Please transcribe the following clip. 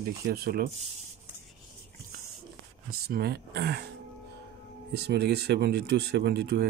देखिए आप सब लोग, इसमें देखिए 72 72 है।